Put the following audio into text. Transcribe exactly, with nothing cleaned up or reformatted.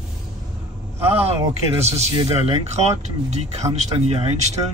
Ah, okay, das ist hier der Lenkrad. Die kann ich dann hier einstellen.